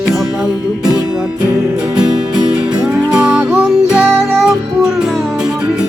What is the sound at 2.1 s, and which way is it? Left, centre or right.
Music, right.